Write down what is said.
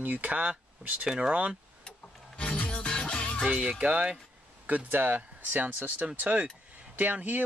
New car. We'll just turn her on. There you go. Good sound system too. Down here.